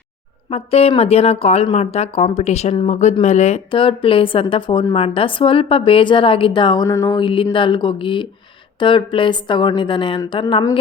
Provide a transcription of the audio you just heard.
ಮತ್ತು ಮಧ್ಯಾಹ್ನ ಕಾಲ್ ಮಾಡ್ದ, ಕಾಂಪಿಟೇಷನ್ ಮುಗಿದ್ಮೇಲೆ ಥರ್ಡ್ ಪ್ಲೇಸ್ ಅಂತ ಫೋನ್ ಮಾಡ್ದ. ಸ್ವಲ್ಪ ಬೇಜಾರಾಗಿದ್ದ ಅವನು, ಇಲ್ಲಿಂದ ಅಲ್ಲಿಗೋಗಿ ಥರ್ಡ್ ಪ್ಲೇಸ್ ತೊಗೊಂಡಿದ್ದಾನೆ ಅಂತ. ನಮಗೆ.